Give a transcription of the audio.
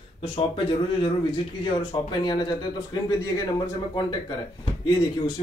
तो शॉप पे जरूर से जरूर विजिट कीजिए और शॉप पे नहीं आना चाहते हो तो स्क्रीन पे दिए गए नंबर से हमें कॉन्टेक्ट करें। ये देखिए उसी।